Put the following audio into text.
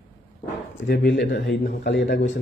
এতিয়া বিল এটা সেইদিনাখন কালি এটা গৈছে।